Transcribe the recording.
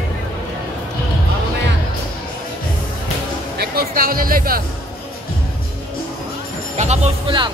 Mamaya. Nag-post na ako ng live ah. Kaka-post ko lang.